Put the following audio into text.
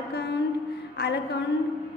Alakund.